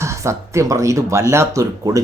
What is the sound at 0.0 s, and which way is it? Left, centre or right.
Speech, right.